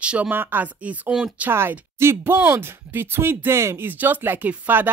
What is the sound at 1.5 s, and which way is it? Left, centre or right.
Speech, right.